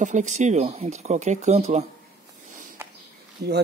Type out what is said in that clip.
Flexível, ó, entra em qualquer canto lá. E o